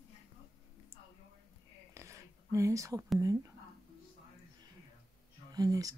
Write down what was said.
There's Hopperman. And there's